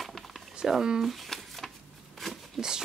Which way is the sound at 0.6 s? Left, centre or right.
Centre.